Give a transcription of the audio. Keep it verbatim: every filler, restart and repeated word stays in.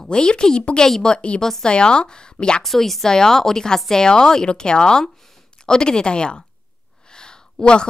왜 이렇게 이쁘게 입어, 입었어요? 뭐 약속 있어요? 어디 갔어요? 이렇게요. 어떻게 대답해요? 我。